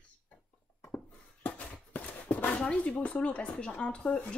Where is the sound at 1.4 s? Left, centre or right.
Left.